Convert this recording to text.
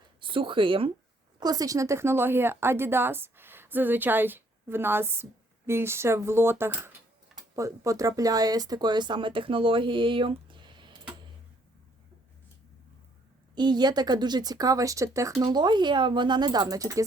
Сухим. Класична технологія Adidas. Зазвичай в нас більше в лотах потрапляє з такою саме технологією. І є така дуже цікава ще технологія, вона недавно тільки